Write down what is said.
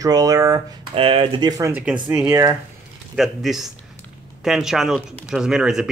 Controller. The difference you can see here that this 10-channel transmitter is a